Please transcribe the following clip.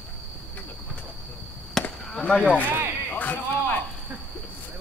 7-4。